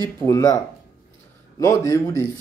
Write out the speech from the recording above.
People now no dey even dey.